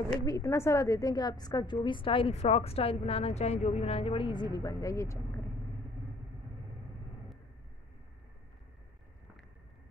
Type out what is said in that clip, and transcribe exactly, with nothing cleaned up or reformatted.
भी इतना सारा देते हैं कि आप इसका जो भी style, frock style बनाना चाहें, जो भी बनाना चाहें, बड़ी इजीली बन जाए। ये चेक करें।